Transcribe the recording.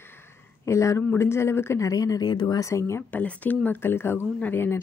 எல்லோரும் முடிஞ்ச அளவுக்கு நிறைய நிறைய துவா செய்யுங்க. பலஸ்தீன் மக்களுக்காகவும் நிறைய நிறைய.